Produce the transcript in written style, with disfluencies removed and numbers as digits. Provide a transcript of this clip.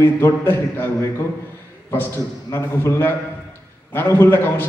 ದೊಡ್ಡ ಹಿಟ್ ಆಗಬೇಕು. ಫಸ್ಟ್ ನನಗೂ ಫುಲ್ಲ ಕಮರ್ಷಿಯಲ್.